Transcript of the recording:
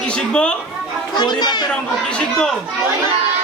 কি শিখবো? পরিমাপের অঙ্ক। কি শিখবো?